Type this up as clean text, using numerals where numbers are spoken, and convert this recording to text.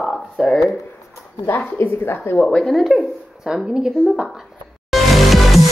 So that is exactly what we're gonna do. So I'm gonna give him a bath.